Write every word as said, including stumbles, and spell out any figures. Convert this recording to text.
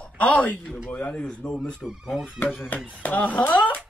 Are you? Yo, bro, y'all niggas know Mister Bronx Legend himself. Uh-huh.